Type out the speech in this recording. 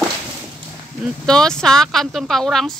Henteu sa kantun ka urang.